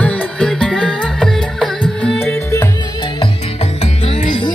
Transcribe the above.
Aku tak berarti.